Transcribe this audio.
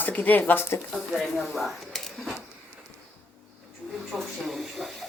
Bastık gidelim bastık. Vereyim yallah. Çünkü çok şey olmuşlar.